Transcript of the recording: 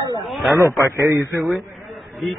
Ah, no, ¿para qué dice, güey?